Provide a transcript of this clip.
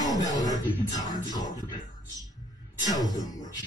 How about I give you time to call your parents? Tell them what you